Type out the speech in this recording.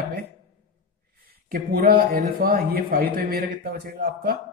पे कि पूरा अल्फा ये फाई, तो ये मेरा कितना बचेगा आपका?